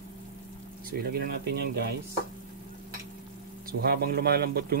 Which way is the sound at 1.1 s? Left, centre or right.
Right.